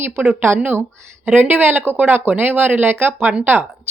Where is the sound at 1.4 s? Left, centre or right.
Right.